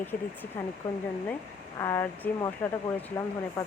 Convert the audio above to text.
রেখে দিচ্ছি খানিকক্ষণ জন্যে। আর যে মশলাটা করেছিলাম ধনেপাতা।